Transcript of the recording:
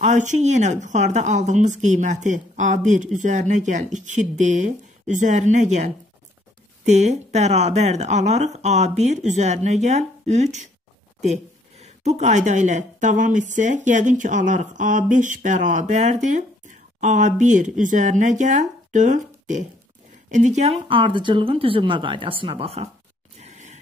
A3-ün yenə yuxarıda aldığımız qiyməti A1 üzərinə gəl 2D üzərinə gəl D bərabərdir. Alarıq A1 üzərinə gəl 3D. Bu qayda ilə davam etsək, yəqin ki, alarıq A5 bərabərdir A1 üzərinə gəl 4D. İndi gəlin ardıcıllığın düzülmə qaydasına baxaq.